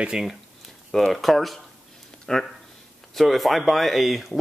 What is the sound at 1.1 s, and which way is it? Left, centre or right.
Speech, centre.